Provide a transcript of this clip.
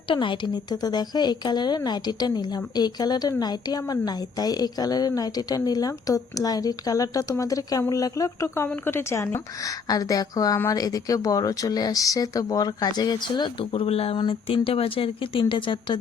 একটা নাইটি নিতে। তো দেখো এই কালারের নাইটিটা নিলাম। এই কালারের নাইটি আমার নাই, তাই এই কালারের নাইটিটা নিলাম। তো নাইটির কালারটা তোমাদের কেমন লাগলো একটু কমেন্ট করে জানিও। আর দেখো আমার এদিকে বড় চলে আসছে। তো বর কাজে গেছিলো দুপুরবেলা, মানে 3টে বাজে আর কি, 3টে 4টার।